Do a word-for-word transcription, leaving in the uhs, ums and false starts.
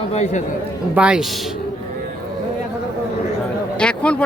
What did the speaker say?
বাইশ। এখন।